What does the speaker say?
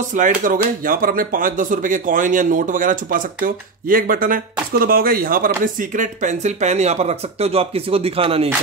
Slide करोगे, यहाँ पर अपने 5-10 रुपए के कॉइन या नोट वगैरह छुपा सकते हो। ये एक बटन है, इसको दबाओगे यहाँ पर अपने secret pencil pen यहाँ पर रख सकते हो जो आप किसी को दिखाना नहीं चाहते।